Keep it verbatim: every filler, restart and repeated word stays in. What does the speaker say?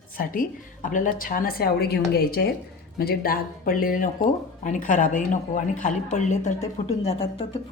साठी आपल्याला छान असे आवळे घेऊन घ्यायचे आहेत, म्हणजे डाग पडलेले नको आणि खराबही नको, आणि खाली पडले तर ते फुटून जातात, तर ते.